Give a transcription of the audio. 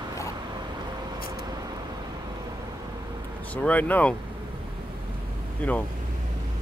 So right now, you know,